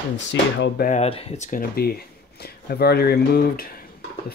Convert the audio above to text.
and see how bad it's going to be. I've already removed the